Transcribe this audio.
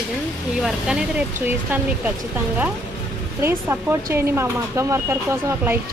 ఈ వర్క్ అనేది రేపు చూపిస్తాను మీకు ఖచ్చితంగా. ప్లీజ్ సపోర్ట్ చేయండి. మా మగ్గం వర్కర్ కోసం ఒక లైక్.